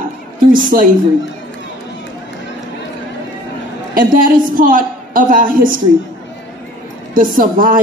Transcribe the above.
Through slavery. And that is part of our history, the survival.